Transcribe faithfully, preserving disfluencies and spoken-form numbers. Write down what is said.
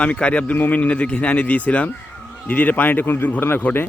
আমি কারি আব্দুল মোমিন এনাদেরকে এখানে এনে দিয়েছিলাম, যদি এটা পানিতে কোনো দুর্ঘটনা ঘটে।